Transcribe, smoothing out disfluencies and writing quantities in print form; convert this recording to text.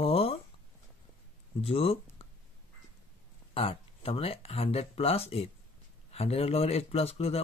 যোগ 8, তাৰমানে 100 প্লাছ 8, 100ৰ লগত 8 প্লাছ কৰিলে।